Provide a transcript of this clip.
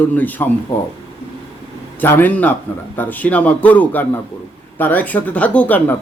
জন্যই সম্ভব। জানেন না আপনারা, তারা সিনেমা করুক আর না করুক, তারা একসাথে থাকুক আর না।